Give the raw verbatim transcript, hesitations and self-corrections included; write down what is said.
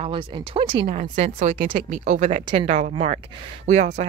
and twenty-nine cents, so it can take me over that ten dollar mark. We also